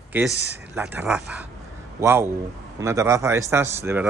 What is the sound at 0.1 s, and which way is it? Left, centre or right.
A man's voice, centre.